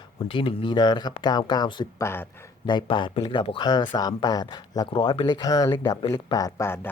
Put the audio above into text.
วันที่ 1 มีนานะครับ 9 9 18 ได้ 8 เป็นเลขดับ6 5 3 8 หลักร้อยเป็นเลข 5 เลขดับเป็นเลข 8 8